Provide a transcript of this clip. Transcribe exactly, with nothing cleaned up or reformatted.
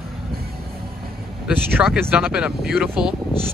This truck is done up in a beautiful